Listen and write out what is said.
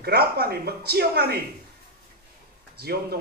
Grapani, mikchi ong·ani. Jeon.